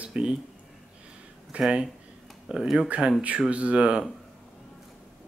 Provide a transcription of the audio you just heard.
USB. Okay, you can choose the